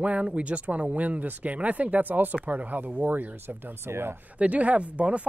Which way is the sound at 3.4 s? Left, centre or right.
Right.